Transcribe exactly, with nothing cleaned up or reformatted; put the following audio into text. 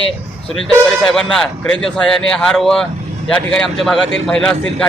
सुनील तटकरे साहेबांना क्रेनच्या सहाय्याने हार व या ठिकाणी आमच्या भागातील महिला असतील.